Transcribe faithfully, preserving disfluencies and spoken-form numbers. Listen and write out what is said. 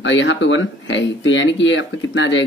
और यहाँ पे वन है ही, तो यानी कि ये आपका कितना आ जाएगा।